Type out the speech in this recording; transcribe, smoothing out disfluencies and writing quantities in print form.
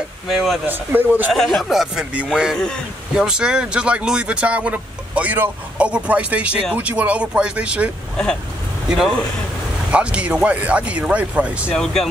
Mayweather. Mayweather. I'm not finna be wearing. You know what I'm saying? Just like Louis Vuitton wanna, you know, overprice they shit. Yeah. Gucci wanna overprice they shit. You know? I just give you the white. I give you the right price. Yeah, we got.